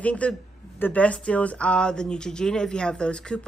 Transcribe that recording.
I think the best deals are the Neutrogena if you have those coupons.